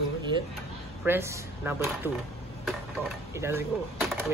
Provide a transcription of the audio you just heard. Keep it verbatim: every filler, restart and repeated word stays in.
Here, press number two. Oh, it doesn't go. Wait.